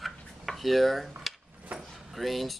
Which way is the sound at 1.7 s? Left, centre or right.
Right.